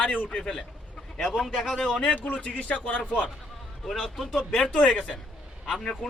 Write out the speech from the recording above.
উঠে ফেলে এবং দেখা যায় অনেকগুলো চিকিৎসা করার পর উনি অত্যন্ত ব্যর্থ হয়ে গেছেন। আপনার কোন।